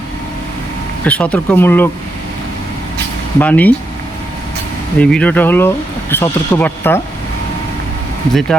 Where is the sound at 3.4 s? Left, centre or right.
Centre.